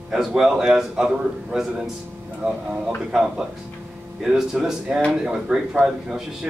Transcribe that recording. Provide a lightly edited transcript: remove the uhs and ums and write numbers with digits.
As well as other residents of the complex. It is to this end and with great pride that Kenosha